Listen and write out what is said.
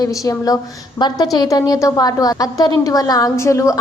విషయంలో భర్త చైతన్యతో పాటు అత్తారింటి వాళ్ళ ఆంక్షలు.